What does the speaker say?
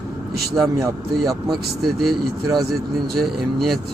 İşlem yaptı. Yapmak istedi. İtiraz edilince emniyet.